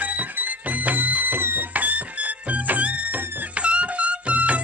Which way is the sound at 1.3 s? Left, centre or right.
Right.